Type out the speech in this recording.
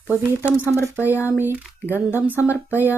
ఉపవీతం సమర్పయామి. గంధం సమర్పయామి.